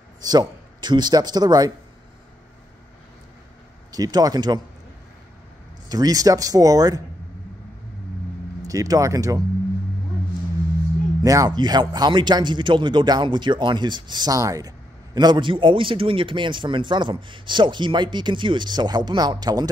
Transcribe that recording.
So 2 steps to the right. Keep talking to him. 3 steps forward. Keep talking to him. Now, how many times have you told him to go down with your on his side? In other words, you always are doing your commands from in front of him. So he might be confused. So help him out. Tell him to